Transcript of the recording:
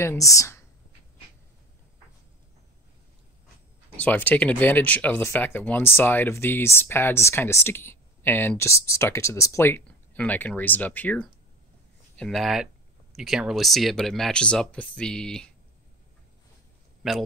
Pins. So I've taken advantage of the fact that one side of these pads is kind of sticky and just stuck it to this plate, and I can raise it up here. And that, you can't really see it, but it matches up with the metal.